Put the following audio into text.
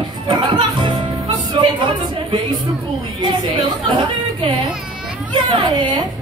Prachtig. Wat Zo, wat een beestenboel hier, zeg. Echt wel, wat leuk, hè? Ja, hè?